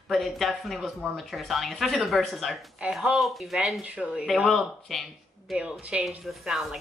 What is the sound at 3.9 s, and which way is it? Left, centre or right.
Speech, centre.